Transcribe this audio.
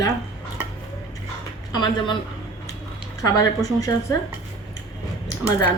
আমার যেমন খাবারের প্রশংসা আছে, আমার রান্না।